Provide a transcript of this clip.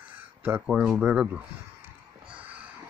Tako je u Beogradu.